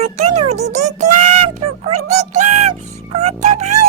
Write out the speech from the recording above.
কত নদী দেখলাম, পুকুর দেখলাম, কত ভালো।